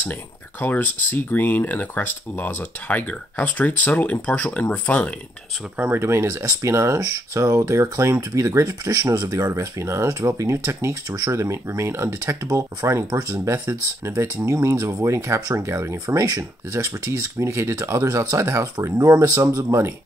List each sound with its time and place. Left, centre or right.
0.0 s speech: left
5.8 s speech: right
6.0 s speech: right
16.3 s speech: right
18.4 s speech: right
19.7 s speech: right